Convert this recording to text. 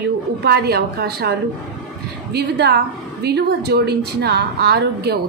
ఉపాధి అవకాశాలు, వివిధ విలువ జోడించిన ఆరోగ్య.